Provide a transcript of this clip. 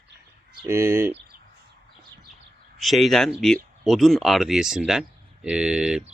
Şeyden bir odun ardiyesinden.